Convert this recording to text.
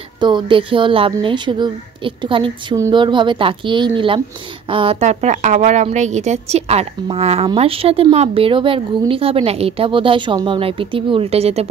তো দেখেও লাভ নেই, শুধু একটুখানি সুন্দরভাবে তাকিয়েই নিলাম। তারপর আবার আমরা এগিয়ে যাচ্ছি। আর মা আমার সাথে মা বেরোবে আর ঘুগনি খাবে না, এটা বোধহয় সম্ভব নয়, পৃথিবী উল্টে যেতে।